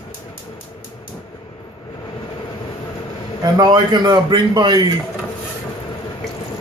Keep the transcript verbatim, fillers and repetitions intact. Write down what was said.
And now I can uh, bring my